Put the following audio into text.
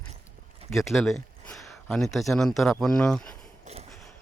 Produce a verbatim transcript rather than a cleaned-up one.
घेतलेलं आहे आणि त्याच्यानंतर आपण.